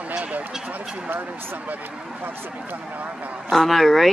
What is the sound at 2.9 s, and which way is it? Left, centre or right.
Speech, right.